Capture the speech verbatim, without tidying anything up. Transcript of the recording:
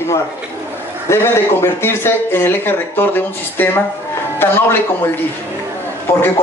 Deben de convertirse en el eje rector de un sistema tan noble como el D I F, porque